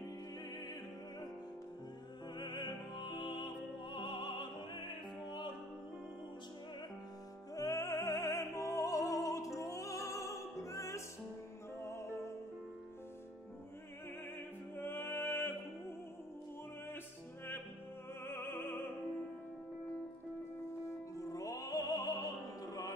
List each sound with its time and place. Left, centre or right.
2.3 s music: left
7.5 s music: left
14.8 s music: left
18.2 s music: left
20.8 s music: left